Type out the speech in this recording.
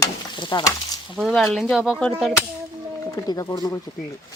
ഒരു തടം. അപ്പോൾ ഇത് വെള്ളയും ചോപ്പൊക്കെ എടുത്തെടുത്ത് കിട്ടിയതൊക്കെ കൊടുന്ന് കുഴിച്ചിട്ടുണ്ട്.